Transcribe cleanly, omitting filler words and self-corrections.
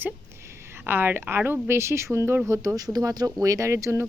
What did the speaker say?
আর আরও বেশি সুন্দর হতো, শুধুমাত্র ওয়েদারের জন্য।